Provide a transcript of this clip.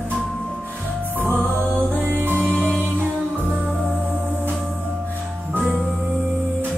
Falling in love with.